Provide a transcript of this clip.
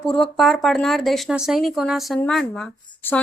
પૂર્વક પાર પાડનાર દેશના સૈનિકોના સન્માનમાં.